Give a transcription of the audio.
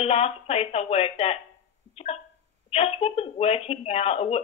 Last place I worked at just wasn't working out.